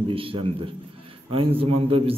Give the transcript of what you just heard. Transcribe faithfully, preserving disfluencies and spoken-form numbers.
bir işlemdir. Aynı zamanda biz